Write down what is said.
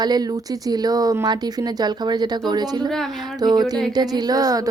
লুচি ছিল, মা টিফিনের জলখাবার যেটা করেছিল, তো তিনটে ছিল।